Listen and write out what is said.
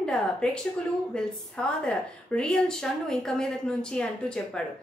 ప్రేక్షకులు will saw the real Shannu ఇంకా మీదటి నుంచి అంటూ చెప్పాడు.